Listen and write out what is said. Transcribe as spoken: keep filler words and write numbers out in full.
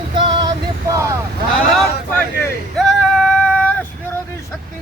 निपात झालाच पाहिजे. देश विरोधी शक्ती.